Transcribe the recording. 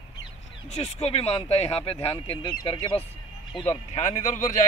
जिसको भी मानता है यहाँ पे ध्यान केंद्रित करके बस उधर ध्यान इधर उधर जाए।